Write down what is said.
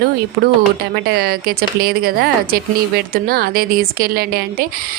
ఇప్పుడు టమాటా కెచప్ లేదు కదా, చట్నీ పెడుతున్నా అదే తీసుకెళ్ళండి అంటే.